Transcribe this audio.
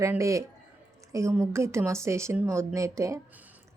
రండి. ఇక ముగ్గు అయితే మస్తు వేసింది మా వదిన అయితే.